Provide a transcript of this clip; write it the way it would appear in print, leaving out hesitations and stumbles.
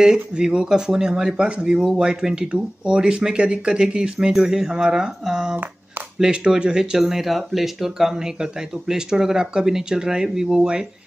एक वीवो का फ़ोन है हमारे पास, वीवो Y22, और इसमें क्या दिक्कत है कि इसमें जो है हमारा प्ले स्टोर जो है चल नहीं रहा, प्ले स्टोर काम नहीं करता है। तो प्ले स्टोर अगर आपका भी नहीं चल रहा है वीवो Y